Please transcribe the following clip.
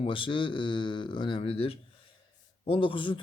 Onbaşı önemlidir. 19.